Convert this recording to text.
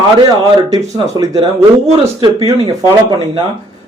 6 tips நான் சொல்லித்தரேன். ஒவ்வொரு ஸ்டெப்பையும் நீங்க ஃபாலோ பண்ணீங்கன்னா